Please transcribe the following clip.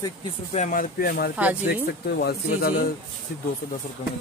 21 रुपये MRP, MRP आप देख सकते हो, वारसी बाजार सिर्फ 210 रुपये में।